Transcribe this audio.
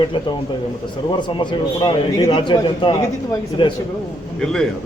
ಗಟ್ಟಲೆ ತಗೊಂತ ಇದೆ ಮತ್ತು ಸರ್ವರ್ ಸಮಸ್ಯೆಗಳು ಕೂಡ ಇಡೀ ರಾಜ್ಯಾದ್ಯಂತ ನಿಗದಿತವಾಗಿ ಇದೆ ಸರ್. ಸಮಸ್ಯೆಗಳು. ಎಲ್ಲಿ?